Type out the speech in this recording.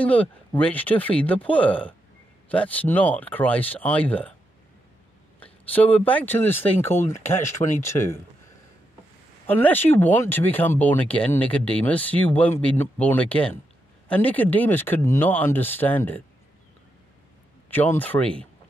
The rich to feed the poor. That's not Christ either. So we're back to this thing called Catch-22. Unless you want to become born again, Nicodemus, you won't be born again. And Nicodemus could not understand it. John 3.